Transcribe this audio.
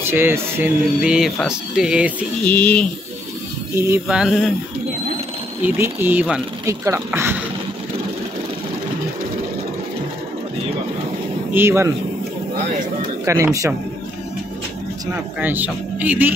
చేసింది first AC E1, ఇది E1 ఇక్కడ E1. ఒక్క నిమిషం, చిన్న ఒక్క నిమిషం. ఇది.